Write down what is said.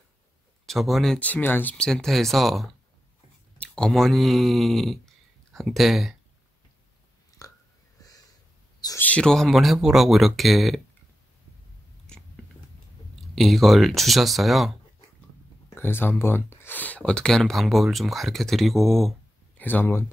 저번에 치매안심센터에서 어머니한테 수시로 한번 해보라고 이렇게 이걸 주셨어요. 그래서 한번 어떻게 하는 방법을 좀 가르쳐 드리고 해서 한번.